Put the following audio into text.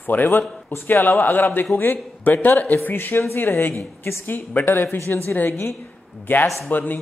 Forever. उसके अलावा अगर आप देखोगे बेटर एफिशिएंसी रहेगी, किसकी बेटर एफिशिएंसी रहेगी? Gas burning.